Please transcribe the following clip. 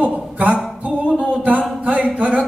学校の段階から。